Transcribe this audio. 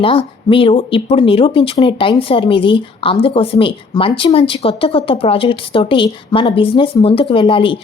మీరు ఇప్పుడు నిరూపించుకునే time sir మీది. అందుకోసమే మంచి మంచి కొత్త కొత్త ప్రాజెక్ట్స్ తోటి మన బిజినెస్ ముందుకు వెళ్ళాలి.